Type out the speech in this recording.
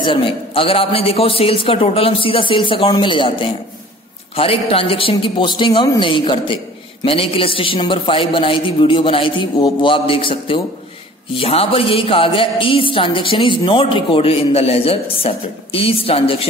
में। अगर आपने देखा हो, सेल्स का टोटल हम सीधा सेल्स अकाउंट में ले जाते हैं, हर एक ट्रांजेक्शन की पोस्टिंग हम नहीं करते। मैंने एक इलस्ट्रेशन नंबर 5 बनाई थी, वीडियो बनाई थी, वो आप देख सकते हो। यहां पर यही कहा गया, each transaction is not recorded in the ledger separate. Each transaction।